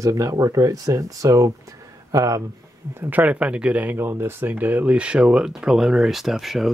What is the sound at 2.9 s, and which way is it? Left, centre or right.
Speech, right.